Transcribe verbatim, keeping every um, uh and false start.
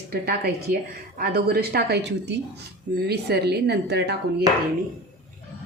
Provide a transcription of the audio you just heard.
टाकायची आहे. अगोदरच टाकायची होती, विसरले, नंतर टाकून घेते मी.